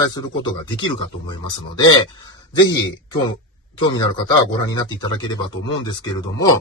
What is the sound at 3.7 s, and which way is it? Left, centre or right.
A man's voice, centre.